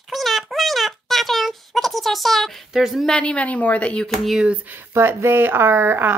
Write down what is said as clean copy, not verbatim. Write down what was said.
Clean up, line up, bathroom, look at teacher, share. There's many, many more that you can use, but they are